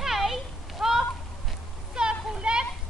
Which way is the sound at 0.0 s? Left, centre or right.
Centre.